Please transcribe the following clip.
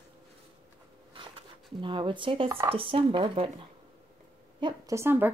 Now I would say that's December, but yep, December.